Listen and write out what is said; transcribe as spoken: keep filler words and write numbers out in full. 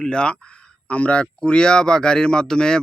আমরা কুরিয়া বা গাড়ির মাধ্যমে।